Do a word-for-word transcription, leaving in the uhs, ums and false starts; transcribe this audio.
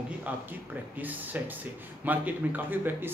होगी आपकी practice set से। मार्केट में काफ़ी प्रैक्टिस।